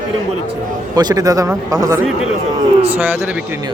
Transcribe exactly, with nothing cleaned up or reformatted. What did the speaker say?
পঁয়ষট্টি দেওয়া যাবে না? পাঁচ হাজারে, ছয় হাজারে বিক্রি নিয়ে।